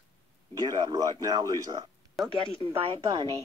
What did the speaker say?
Get out right now, Lisa. Go get eaten by a bunny.